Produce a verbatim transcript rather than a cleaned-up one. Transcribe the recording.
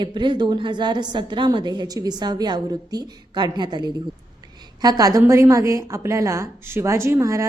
April दोन हजार सतरामध्ये ह्याची विसावी आवृत्ती काढण्यात आलेली होती. ह्या कादंबरीमागे आपल्याला शिवाजी महाराज.